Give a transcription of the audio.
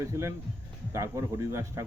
করেছিলেন। তারপর হরিদাস ঠাকুর।